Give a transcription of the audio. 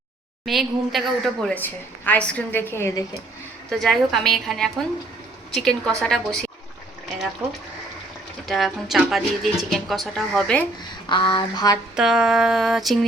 মেয়ে ঘুম থেকে উঠে পড়েছে আইসক্রিম দেখে এ দেখে। তো যাই হোক, আমি এখানে এখন চিকেন কষাটা বসিয়ে, দেখো এটা এখন চাপা দিয়ে দিয়ে চিকেন কষাটা হবে। আর ভাতটা চিংড়ি।